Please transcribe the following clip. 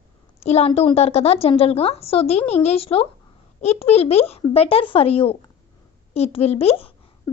ఇలా అంటూ ఉంటారు కదా జనరల్గా. సో దీన్ని ఇంగ్లీష్లో it will be better for you, it will be.